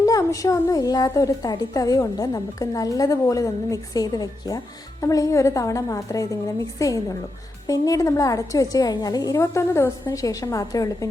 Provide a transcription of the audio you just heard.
അംശമൊന്നും ഇല്ലാത്ത ഒരു തടിത്തവി കൊണ്ട് നമുക്ക് നല്ലതുപോലെ ഇതൊന്ന് മിക്സ് ചെയ്ത് വെക്കുക. നമ്മൾ ഈ ഒരു തവണ മാത്രമേ ഇതിങ്ങനെ മിക്സ് ചെയ്യുന്നുള്ളൂ. പിന്നീട് നമ്മൾ അടച്ചു വെച്ച് കഴിഞ്ഞാൽ 21 ദിവസത്തിന് ശേഷം മാത്രമേ ഉള്ളൂ.